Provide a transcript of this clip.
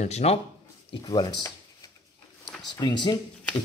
Of equivalents, springs in.